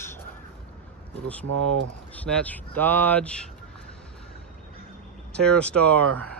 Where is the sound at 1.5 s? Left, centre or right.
Right.